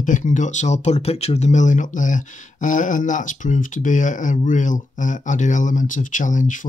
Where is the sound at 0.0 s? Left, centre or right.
Left.